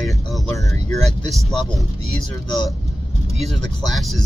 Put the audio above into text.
learner. You're at this level. These are the classes.